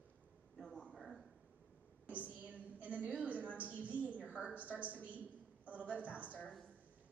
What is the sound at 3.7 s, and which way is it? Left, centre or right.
A woman's voice, right.